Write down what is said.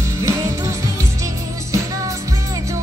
Vietu z listí si nás plietú.